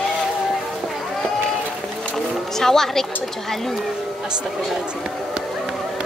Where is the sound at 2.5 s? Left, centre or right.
Centre.